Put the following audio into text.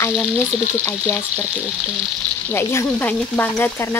Ayamnya sedikit aja seperti itu, nggak yang banyak banget karena